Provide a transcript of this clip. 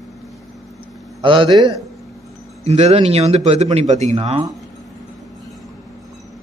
அதாவது இந்த இதை நீங்கள் வந்து இப்போ இது பண்ணி பார்த்தீங்கன்னா.